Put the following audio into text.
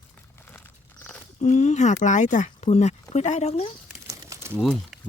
หากหลายจ้ะ พุ้นนะ พุ้นอ้ายดอกนึง อุ้ย